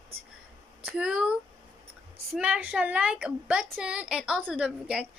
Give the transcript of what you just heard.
to smash a like button, and also don't forget